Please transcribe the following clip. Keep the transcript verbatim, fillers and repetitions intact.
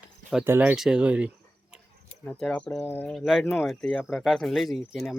અત્યારે લાઇટ છે જોઈ રહી. અને અત્યારે આપણે લાઇટ ન હોય તો એ આપણે કારખાને લઈ જઈએ કે એને.